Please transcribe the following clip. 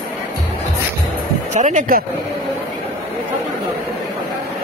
ಶರಣ್ಯಕ್ಕ.